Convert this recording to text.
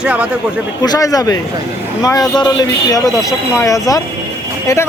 আমাদের বসে বিক্রি। পোষায় যাবে। 9,000 হলে বিক্রি হবে দর্শক, 9,000। এটা।